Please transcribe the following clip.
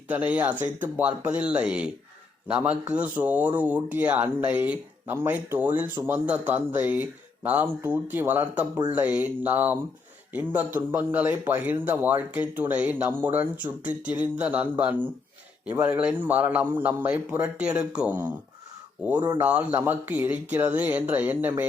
இத்தனை அசைத்து பார்ப்பதில்லை. நமக்கு சோறு ஊட்டிய அன்னை, நம்மை தோளில் சுமந்த தந்தை, நாம் தூக்கி வளர்த்த பிள்ளை, நாம் இன்ப துன்பங்களை பகிர்ந்த வாழ்க்கை துணை, நம்முடன் சுற்றித் திரிந்த நண்பன், இவர்களின் மரணம் நம்மை புரட்டி எடுக்கும். ஒரு நாள் நமக்கு இருக்கிறது என்ற எண்ணமே.